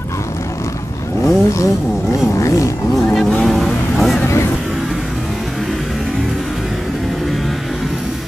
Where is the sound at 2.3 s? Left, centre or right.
Left.